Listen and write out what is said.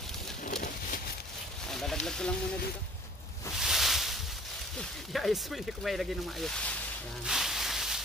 Lalaglag ko lang muna dito. Iayos mo, hindi ko mailagay ng maayos. Ayan.